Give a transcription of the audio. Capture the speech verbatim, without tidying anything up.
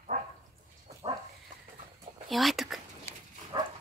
Ела тук.